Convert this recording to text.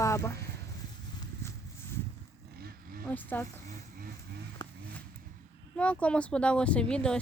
Баба. Ось так. Ну, а кому сподобалося відео,